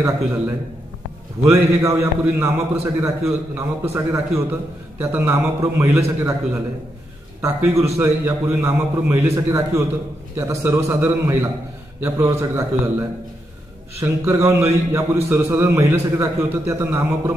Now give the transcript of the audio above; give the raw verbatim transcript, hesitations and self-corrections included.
राखीव झालेलं आहे. होळे हे गाव यापूर्वी नामाप्रसाठी राखीव नामाप्रसाठी राखीव होतं, ते आता नामाप्र महिलेसाठी राखीव झालं आहे. टाकळी गुरसाई यापूर्वी नामाप्र महिलेसाठी राखीव होतं, ते आता सर्वसाधारण महिला या प्रवर्गासाठी राखीव झालेलं आहे. शंकरगाव नळी यापूर्वी सर्वसाधारण महिलेसाठी राखीव होतं, ते आता नामाप्र.